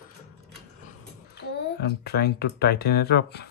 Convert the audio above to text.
I'm trying to tighten it up.